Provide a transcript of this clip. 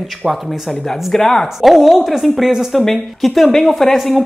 24 mensalidades grátis, ou outras empresas também, que também oferecem um